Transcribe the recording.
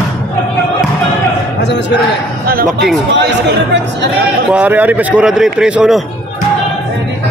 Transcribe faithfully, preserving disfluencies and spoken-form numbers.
Asa mas score na? Making. Kuari ari pa skora dre tres uno.